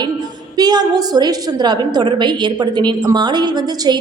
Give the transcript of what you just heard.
PRO Suresh சந்திராவின் தொடர்பை ஏற்படுத்தினேன். மாலையில் வந்து செய்தி.